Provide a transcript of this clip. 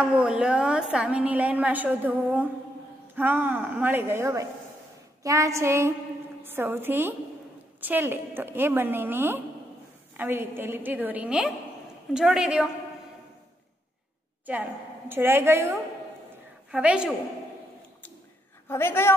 આવો લ સામેની લાઈનમાં શોધો. હા, મળી ગયો ભાઈ. ક્યાં છે? સૌથી છેલ્લે. તો એ બંનેને આવી રીતે લીટી દોરીને જોડી દો. ચાલો, જોડાઈ ગયું. હવે જુઓ, હવે કયો